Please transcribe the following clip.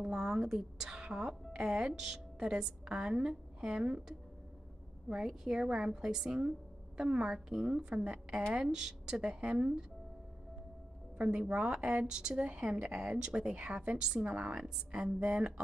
Along the top edge that is unhemmed, right here where I'm placing the marking from the edge to the hemmed, from the raw edge to the hemmed edge with a 1/2 inch seam allowance, and then